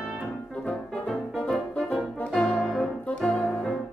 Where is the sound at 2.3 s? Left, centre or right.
Centre.